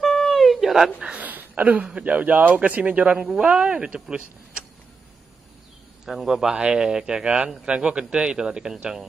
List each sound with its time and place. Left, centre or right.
0.0 s a sound: centre
1.0 s speech: right
3.3 s speech: centre
6.0 s speech: centre